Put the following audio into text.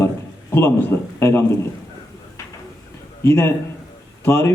Park. Kula'mızda elhamdülillah. Yine tarih.